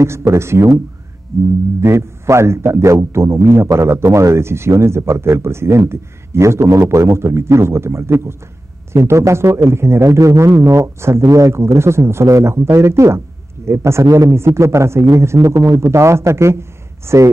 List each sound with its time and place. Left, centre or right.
0.0 s a man's voice: right